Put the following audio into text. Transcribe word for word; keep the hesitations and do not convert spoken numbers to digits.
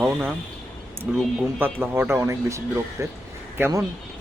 না, ঘুম পাতলা হওয়াটা অনেক বেশি বিরক্তের। কেমন?